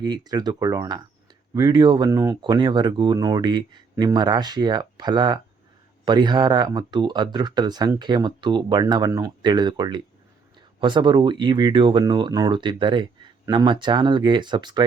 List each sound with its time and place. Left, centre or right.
0.0 s speech: centre